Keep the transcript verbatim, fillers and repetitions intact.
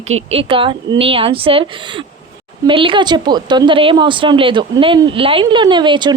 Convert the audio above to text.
ఇక నీ ఆన్సర్ మెల్లిగా చెప్పు, తొందర ఏం అవసరం లేదు, నేను లైన్లోనే వేచి.